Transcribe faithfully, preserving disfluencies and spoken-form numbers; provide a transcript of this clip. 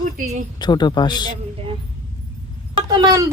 ছোট পাশ। বর্তমান।